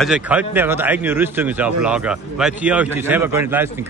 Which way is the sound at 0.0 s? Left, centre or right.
Centre.